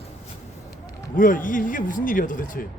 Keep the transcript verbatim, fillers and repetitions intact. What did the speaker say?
뭐야, 이게 이게 무슨 일이야 도대체.